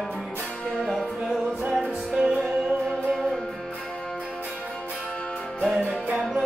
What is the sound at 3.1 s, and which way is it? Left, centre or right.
Music, centre.